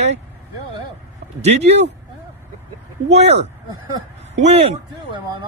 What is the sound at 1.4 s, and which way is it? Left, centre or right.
Speech, right.